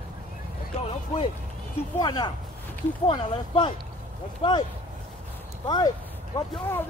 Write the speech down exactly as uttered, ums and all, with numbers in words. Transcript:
Let's go. Don't quit. You're too far now. You're too far now. Let's fight. Let's fight. Fight. Pump your arms.